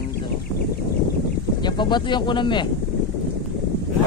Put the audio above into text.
Ito. Yan pa ba ito yung kunan me?